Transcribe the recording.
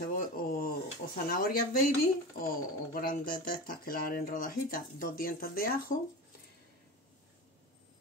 O zanahorias baby o grandes de estas que las haré en rodajitas, 2 dientes de ajo.